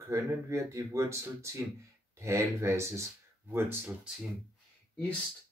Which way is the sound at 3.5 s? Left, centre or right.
Right.